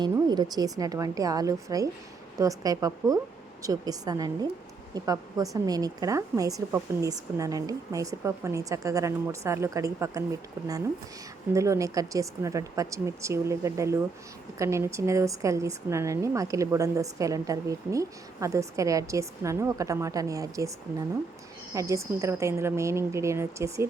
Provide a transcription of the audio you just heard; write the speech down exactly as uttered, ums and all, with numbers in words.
నేను ఈరోజు చేసినటువంటి ఆలూ ఫ్రై దోసకాయ పప్పు చూపిస్తానండి. ఈ పప్పు కోసం నేను ఇక్కడ మైసూరు పప్పుని తీసుకున్నానండి. మైసూరు పప్పుని చక్కగా రెండు మూడు సార్లు కడిగి పక్కన పెట్టుకున్నాను. అందులోనే కట్ చేసుకున్నటువంటి పచ్చిమిర్చి, ఉల్లిగడ్డలు, ఇక్కడ నేను చిన్న దోసకాయలు తీసుకున్నానండి. మాకెళ్ళి బుడం దోసకాయలు అంటారు వీటిని. ఆ దోసకాయలు యాడ్ చేసుకున్నాను. ఒక టమాటాని యాడ్ చేసుకున్నాను. యాడ్ చేసుకున్న తర్వాత ఇందులో మెయిన్ ఇంగ్రీడియంట్ వచ్చేసి.